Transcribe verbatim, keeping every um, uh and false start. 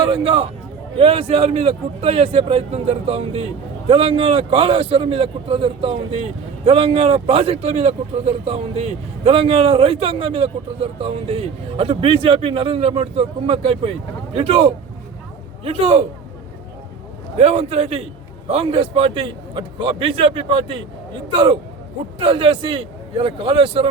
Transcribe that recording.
ప్రకారంగా కేసీఆర్ మీద కుట్ర చేసే ప్రయత్నం జరుగుతూ ఉంది. తెలంగాణ కాళేశ్వరం మీద కుట్ర జరుగుతూ ఉంది. తెలంగాణ ప్రాజెక్టుల మీద కుట్ర జరుగుతూ ఉంది. తెలంగాణ రైతాంగం మీద కుట్ర జరుగుతూ ఉంది. అటు బీజేపీ నరేంద్ర మోడీతో కుమ్మక్కైపోయి, ఇటు ఇటు రేవంత్ రెడ్డి కాంగ్రెస్ పార్టీ, అటు బీజేపీ పార్టీ ఇద్దరు కుట్రలు చేసి ఇలా కాళేశ్వరం.